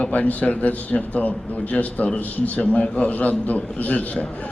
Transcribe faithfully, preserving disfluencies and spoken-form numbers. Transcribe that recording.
Pani serdecznie w tą dwudziestą rocznicę mojego rządu życzę.